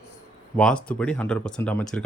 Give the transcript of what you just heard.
வாஸ்துபடி 100% அமைச்சிருக்காங்க.